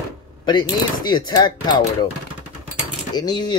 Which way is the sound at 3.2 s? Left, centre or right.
Centre.